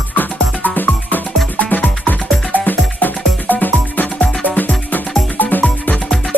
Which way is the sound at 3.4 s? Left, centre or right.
Left.